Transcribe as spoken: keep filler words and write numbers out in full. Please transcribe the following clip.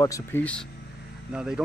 Bucks a piece. Now they don't.